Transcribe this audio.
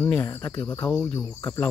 เนี่ยถ้าเกิดว่าเขาอยู่กับเรา